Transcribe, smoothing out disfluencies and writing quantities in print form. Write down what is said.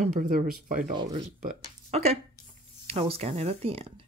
Remember there was $5, but okay. I will scan it at the end.